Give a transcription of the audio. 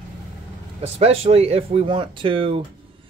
Especially if we want to